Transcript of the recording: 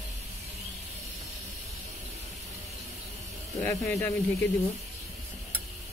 তো এখন এটা আমি ঢেকে দিব।